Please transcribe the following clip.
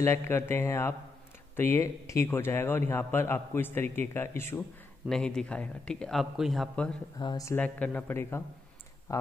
Select करते हैं आप तो ये ठीक हो जाएगा और यहाँ पर आपको इस तरीके का इशू नहीं दिखाएगा। ठीक है, आपको यहाँ पर सिलेक्ट करना पड़ेगा।